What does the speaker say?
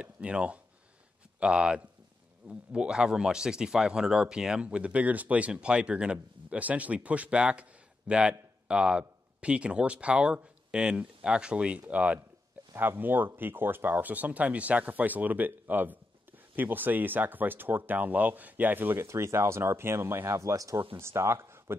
You know, however much, 6,500 RPM. With the bigger displacement pipe, you're going to essentially push back that peak in horsepower and actually have more peak horsepower. So sometimes you sacrifice a little bit of, people say you sacrifice torque down low. Yeah, if you look at 3,000 RPM, it might have less torque than stock, but